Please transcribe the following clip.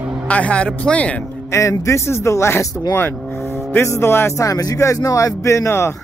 I had a plan, and this is the last one. This is the last time. As you guys know, I've been